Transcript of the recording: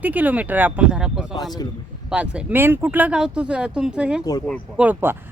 किती किलोमीटर आहे आपण घरापासून आलो? 5 किलोमीटर. 5. मेन कुठलं गाव तुमचं हे? कोळपा. कोळपा.